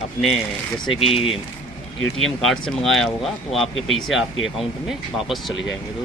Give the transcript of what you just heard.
अपने जैसे कि ATM card से मंगाया होगा तो आपके पैसे आपके अकाउंट में वापस चले जाएंगे। तो।